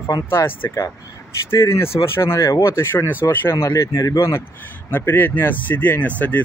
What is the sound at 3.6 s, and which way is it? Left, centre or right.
Speech, left.